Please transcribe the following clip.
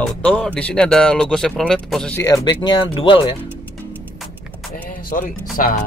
Auto. Di sini ada logo Chevrolet, posisi airbagnya dual ya. Sorry,